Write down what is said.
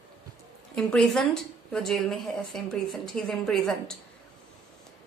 Imprisoned, वो jail में है ऐसे, imprisoned, he is imprisoned.